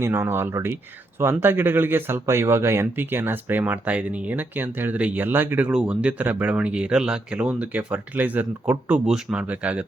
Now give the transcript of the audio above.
ನಾನು already. So ಅಂಥ ಗಿಡಗಳಿಗೆ ಸ್ವಲ್ಪ ಇವಾಗ NPKಯನ್ನು ಸ್ಪ್ರೇ ಮಾಡ್ತಾ ಇದ್ದೀನಿ. ಏನಕ್ಕೆ ಅಂತ ಹೇಳಿದ್ರೆ, ಎಲ್ಲ ಗಿಡಗಳು ಒಂದೇ ಥರ ಬೆಳವಣಿಗೆ ಇರಲ್ಲ. ಕೆಲವೊಂದಕ್ಕೆ ಫರ್ಟಿಲೈಸರ್ ಕೊಟ್ಟು ಬೂಸ್ಟ್ ಮಾಡಬೇಕಾಗುತ್ತೆ.